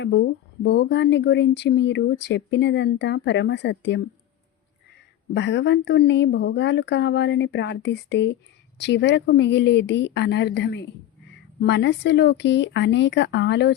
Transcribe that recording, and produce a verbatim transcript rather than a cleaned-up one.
ప్రభూ, భోగాన్ని గురించి మీరు చెప్పినదంతా పరమసత్యం. భగవంతుణ్ణి భోగాలు కావాలని ప్రార్థిస్తే చివరకు మిగిలేది అనర్థమే. మనస్సులోకి అనేక ఆలోచనలు.